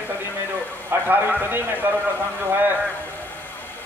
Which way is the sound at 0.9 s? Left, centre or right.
Right.